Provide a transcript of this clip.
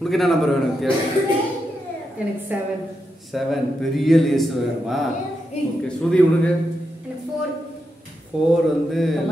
உனக்கு என்ன நம்பர் வேணும் வித்யா? எனக்கு 7. 7 பெரிய லேஸ் வேணுமா? ஓகே. ஸ்ருதி உனக்கு? எனக்கு 4. 4 வந்து.